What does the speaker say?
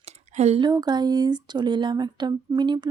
Hello guys, চলে এলাম একটা মিনি।